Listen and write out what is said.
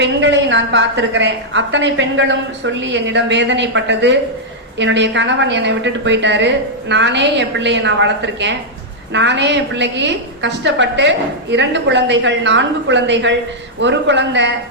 பெண்களை நான் பார்த்திருக்கிறேன். அத்தனை பெண்களும் சொல்லி என்னிடம் வேதனைப்பட்டது, என்னுடைய கணவன் என்னை விட்டுட்டு போயிட்டாரு, நானே என் பிள்ளையை நான் வளர்த்துருக்கேன், நானே என் பிள்ளைக்கு கஷ்டப்பட்டு 2 குழந்தைகள், 4 குழந்தைகள், ஒரு குழந்தை.